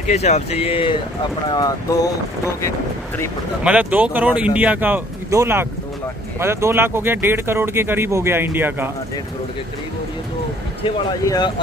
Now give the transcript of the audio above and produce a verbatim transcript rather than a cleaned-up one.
के हिसाब से ये अपना दो दो के करीब पड़ता था। मतलब दो करोड़ इंडिया का, दो लाख, दो लाख मतलब दो लाख हो गया, डेढ़ करोड़ के करीब हो गया इंडिया का। हाँ, डेढ़ करोड़ के करीब। और ये जो पीछे वाला ये।